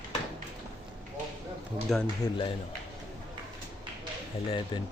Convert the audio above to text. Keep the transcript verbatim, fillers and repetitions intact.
Pag downhill, ayun o. eleven.